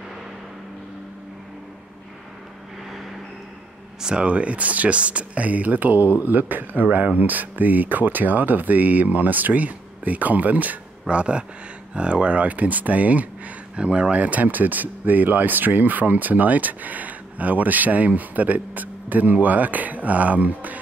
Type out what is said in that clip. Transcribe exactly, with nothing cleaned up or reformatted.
So it's just a little look around the courtyard of the monastery, the convent rather, uh, where I've been staying and where I attempted the live stream from tonight. Uh, what a shame that it didn't work. Um,